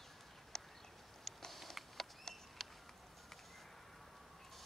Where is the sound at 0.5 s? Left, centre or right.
Centre.